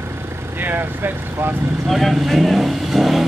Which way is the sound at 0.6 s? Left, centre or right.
Right.